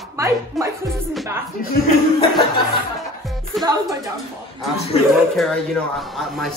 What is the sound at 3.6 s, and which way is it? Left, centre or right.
Speech, centre.